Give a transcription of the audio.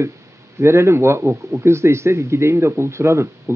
Verelim. O kız da ister ki gideyim de kulturalım.